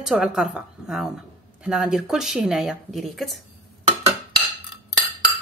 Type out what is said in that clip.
تاع القرفه ها هما. هنا غندير كلشي هنايا direct.